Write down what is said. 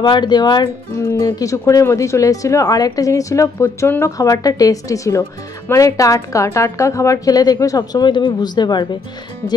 খাবার দেওয়ার কিছুক্ষণের মধ্যেই চলে এসেছিলো। আর একটা জিনিস ছিল, প্রচণ্ড খাবারটা টেস্টি ছিল, মানে টাটকা টাটকা খাবার খেলে দেখবে সবসময় তুমি বুঝতে পারবে যে।